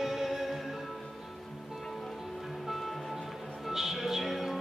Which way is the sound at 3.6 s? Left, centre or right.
Centre.